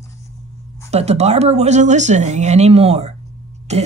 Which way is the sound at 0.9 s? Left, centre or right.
Right.